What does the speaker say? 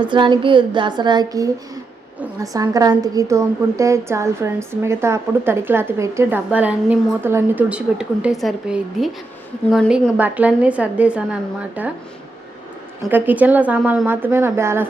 సంవత్సరానికి దసరాకి సంక్రాంతికి తోముకుంటే చాలు ఫ్రెండ్స్. మిగతా అప్పుడు తడి క్లాత్ పెట్టి డబ్బాలన్నీ మూతలన్నీ తుడిచి పెట్టుకుంటే సరిపోయిద్ది. ఇంకోండి ఇంక బట్టలన్నీ సర్దేశాను అనమాట. ఇంకా కిచెన్లో సామాన్లు మాత్రమే నా బ్యాలెన్స్.